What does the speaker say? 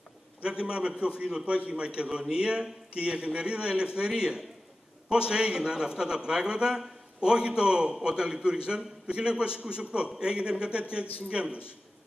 Δεν θυμάμαι ποιο φύλλο το έχει η Μακεδονία και η εφημερίδα Ελευθερία. Πώς έγιναν αυτά τα πράγματα, όχι όταν λειτουργήσαν, το 1928 έγινε μια τέτοια συγκέντρωση.